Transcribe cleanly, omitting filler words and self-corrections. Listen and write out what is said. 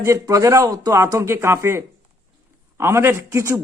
প্রজারাও তো আতঙ্কে কাঁপে। আমাদের কিছু।